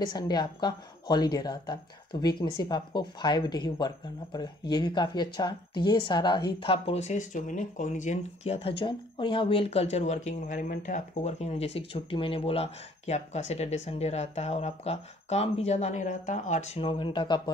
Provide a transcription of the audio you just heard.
Sunday आपका holiday रहता है। तो वीक में सिर्फ आपको 5 डे ही वर्क करना पड़ेगा, ये भी काफ़ी अच्छा है। तो ये सारा ही था प्रोसेस जो मैंने कॉग्निजेंट किया था ज्वाइन। और यहाँ well culture working environment है, आपको वर्किंग जैसे कि छुट्टी मैंने बोला कि आपका सैटरडे संडे रहता है और आपका काम भी ज़्यादा नहीं रहता, 8 से 9 घंटा का।